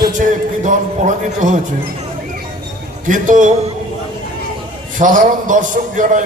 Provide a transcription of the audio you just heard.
একটি দল পরাজিত হয়েছে, কিন্তু সাধারণ দর্শক যারা।